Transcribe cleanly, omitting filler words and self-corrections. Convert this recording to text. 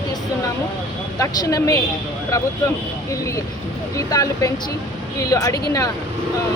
ఇస్తున్నాము. తక్షణమే ప్రభుత్వం వీళ్ళు జీతాలు పెంచి వీళ్ళు అడిగిన.